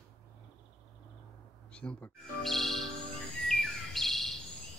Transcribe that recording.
Всем пока.